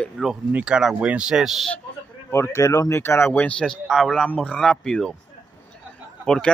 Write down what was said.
Los nicaragüenses, ¿por qué los nicaragüenses hablamos rápido? ¿Por qué?